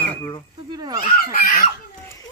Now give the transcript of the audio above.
Så bytter jeg også tre.